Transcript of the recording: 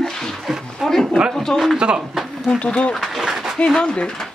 あれ、あれ、ちょっと。本当だ。え、なんで？